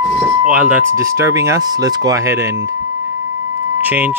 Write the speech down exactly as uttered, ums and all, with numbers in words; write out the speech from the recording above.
While that's disturbing us, let's go ahead and change.